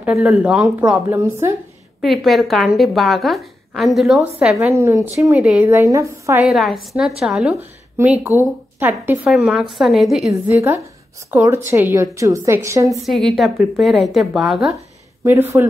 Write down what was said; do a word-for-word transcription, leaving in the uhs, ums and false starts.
చాప్టర్లో long problems prepare కాండి బాగా. అందులో సెవెన్ నుంచి మీరు ఏదైనా ఫైవ్ రాసినా చాలు, మీకు thirty five marks అనేది ఈజీగా స్కోర్ చేయొచ్చు. సెక్షన్ సి గిట్ట ప్రిపేర్ అయితే బాగా మీరు ఫుల్.